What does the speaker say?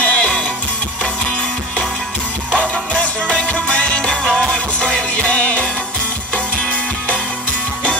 Of the Master and Commander Royal Australian.